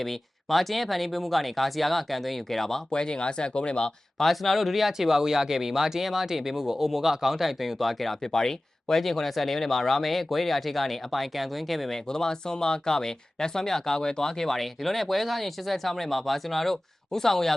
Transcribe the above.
ပြီးမာတင်ရဲ့ဖန်တီးပေးမှုကနေဂါစီယာကကန်သွင်းယူခဲ့တာပါ။ပွဲချိန်59မိနစ်မှာဘာစီလိုနာတို့ဒုတိယခြေပါကိုရခဲ့ပြီးမာတင်ရဲ့မတင်ပေးမှုကိုအိုမိုကခေါင်းတိုက်သွင်းယူသွားခဲ့တာဖြစ်ပါတယ်။ပွဲချိန်84မိနစ်မှာရာမဲရဲ့ဂွေးရီယာထိပ်ကနေအပိုင်ကန်သွင်းခဲ့ပေမဲ့ဂိုးသမားစွန်မာကပင်လက်စွမ်းပြကာကွယ်သွားခဲ့ပါတယ်။ဒီလိုနဲ့ပွဲစားချိန်86မိနစ်မှာဘာစီလိုနာတို့ဦးဆောင်ကိုရ